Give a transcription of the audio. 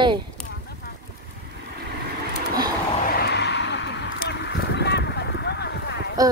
ย